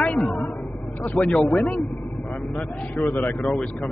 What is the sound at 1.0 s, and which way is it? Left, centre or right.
Speech, centre.